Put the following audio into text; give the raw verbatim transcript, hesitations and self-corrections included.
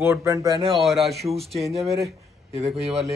Coat pant पहने और आज शूज चेंज है मेरे, ये देखो ये वाले।